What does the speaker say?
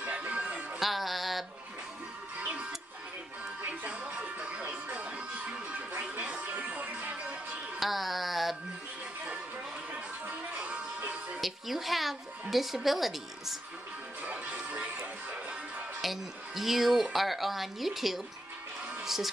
If you have disabilities and you are on YouTube, subscribe.